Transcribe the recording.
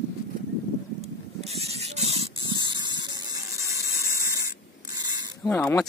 আমার।